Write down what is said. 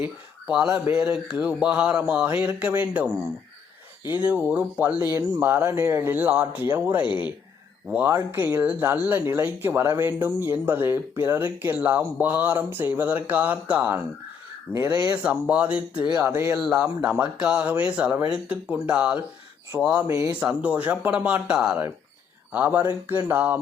பல பேருக்கு உபகாரமாக இருக்க வேண்டும். இது ஒரு பள்ளியின் மரநிழலில் ஆற்றிய உரை. வாழ்க்கையில் நல்ல நிலைக்கு வர வேண்டும் என்பது பிறருக்கெல்லாம் உபகாரம் செய்வதற்காகத்தான். நிறைய சம்பாதித்து அதையெல்லாம் நமக்காகவே செலவழித்து கொண்டால் சுவாமி சந்தோஷப்பட மாட்டார். அவருக்கு நாம்.